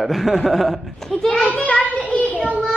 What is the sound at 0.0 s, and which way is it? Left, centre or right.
Speech, centre.